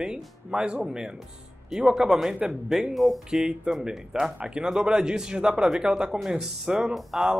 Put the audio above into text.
Bem mais ou menos. E o acabamento é bem ok também, tá? Aqui na dobradiça já dá pra ver que ela tá começando a